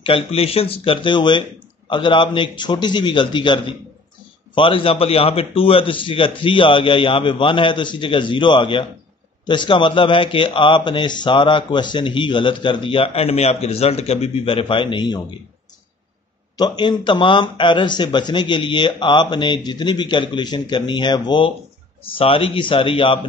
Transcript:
Calculations करते हुए अगर आपने एक छोटी सी भी गलती कर दी, फॉर एग्जांपल यहाँ पे 2 है तो इसकी जगह 3 आ गया, यहाँ पे 1 है तो इसकी जगह 0 आ गया, तो इसका मतलब है कि आपने सारा क्वेश्चन ही गलत कर दिया, एंड में आपके रिजल्ट कभी भी वेरीफाई नहीं होंगे। तो इन तमाम एरर से बचने के लिए आपने जितनी भी कैलकुलेशन करनी है वो सारी की सारी आपने।